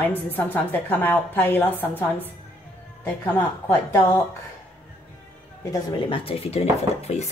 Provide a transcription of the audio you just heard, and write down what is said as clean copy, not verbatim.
And sometimes they come out paler, sometimes they come out quite dark. It doesn't really matter if you're doing it for yourself.